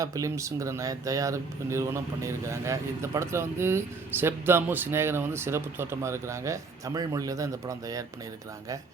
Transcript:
ஃபிலிம்ஸுங்கிற தயாரிப்பு நிறுவனம் பண்ணியிருக்கிறாங்க. இந்த படத்தில் வந்து செப்தாமும் சினேகனும் வந்து சிறப்பு தோற்றமாக இருக்கிறாங்க. தமிழ் மொழியில் தான் இந்த படம் தயார் பண்ணியிருக்கிறாங்க.